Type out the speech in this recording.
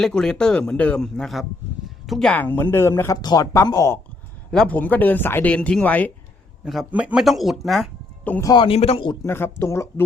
Regulator เหมือนเดิมนะครับ ทุกอย่างเหมือนเดิมนะครับ ถอดปั๊มออก แล้วผมก็เดินสาย drain ทิ้งไว้ นะครับ ไม่ต้องอุดนะ ตรงท่อนี้ไม่ต้องอุดนะครับ ตรงดู